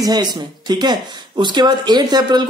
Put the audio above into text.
है इसमें, ठीक है। उसके बाद 8 अप्रैल।